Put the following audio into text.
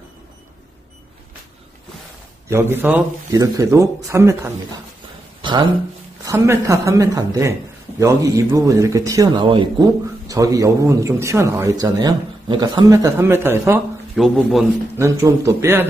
여기서 이렇게도 3m입니다. 단 3m, 3m인데 여기 이 부분 이렇게 튀어나와 있고 저기 이 부분도 좀 튀어나와 있잖아요. 그러니까 3m, 3m에서 이 부분은 좀 또 빼야